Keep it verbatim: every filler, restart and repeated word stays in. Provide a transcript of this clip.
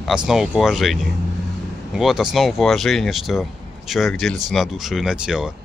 Основа положений. Вот основа положения, что человек делится на душу и на тело.